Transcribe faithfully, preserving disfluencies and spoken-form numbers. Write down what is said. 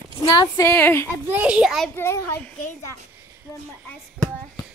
It's not fair. I play I play hard games at, at school.